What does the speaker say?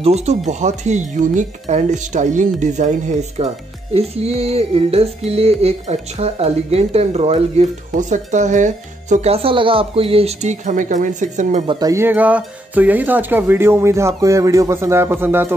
दोस्तों बहुत ही unique and styling design है इसका, इसलिए ये एल्डर्स के लिए एक अच्छा elegant and royal gift हो सकता है। सो कैसा लगा आपको ये स्टिक हमें कमेंट सेक्शन में बताइएगा। तो यही था आज का वीडियो, उम्मीद है आपको यह वीडियो पसंद आया। पसंद आया तो